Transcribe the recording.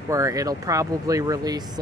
where it'll probably release